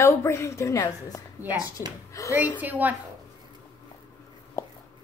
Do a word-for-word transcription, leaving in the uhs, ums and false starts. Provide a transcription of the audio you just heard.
No breathing through noses. Yeah. That's cheating. Three, two, one.